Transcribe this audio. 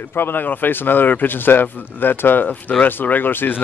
Probably not going to face another pitching staff that tough the rest of the regular season.